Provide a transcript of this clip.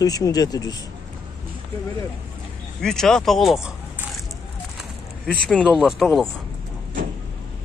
3700. 3, а, тоголок. 3000 доллар тоголок.